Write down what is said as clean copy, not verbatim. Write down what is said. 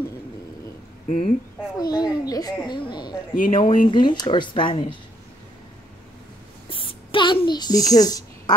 English, Mimi. You know English or Spanish? Spanish. Because